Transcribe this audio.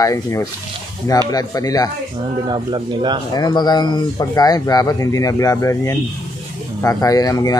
Sinos. Binablad pa nila. Binablog nila. Ano ba ang pagkain? Dapat hindi na binablad yan. Kakaya naman.